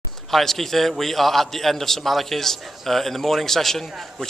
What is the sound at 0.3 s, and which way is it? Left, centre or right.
A man's voice, centre.